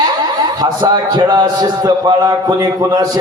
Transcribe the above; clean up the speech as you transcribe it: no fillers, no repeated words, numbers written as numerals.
हसा खेळा शिस्त पाळा, कुणी कुणाशी.